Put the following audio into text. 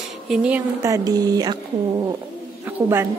Ini yang tadi aku bantu.